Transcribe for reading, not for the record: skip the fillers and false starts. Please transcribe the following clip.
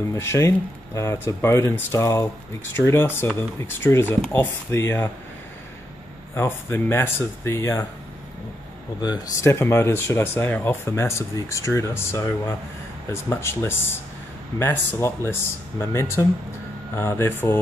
Machine. It's a Bowden style extruder, so the extruders are off the mass of the or the stepper motors, should I say, are off the mass of the extruder, so there's much less mass, a lot less momentum. Therefore,